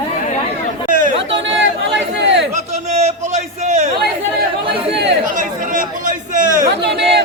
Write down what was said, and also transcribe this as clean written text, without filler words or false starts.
রতনে পালাইছে। রতনে পলাইছে। পলাইছে রে, পলাইছে। পলাইছে রে, পলাইছে। রতনে।